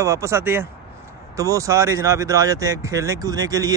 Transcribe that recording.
वापस आते हैं तो वो सारे जनाब इधर आ जाते हैं खेलने कूदने के लिए।